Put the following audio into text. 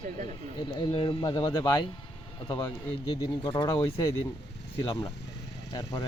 মাঝে মাঝে পাই, অথবা এই যেদিন ঘটনাটা হয়েছে এদিন ছিলাম না। এরপরে।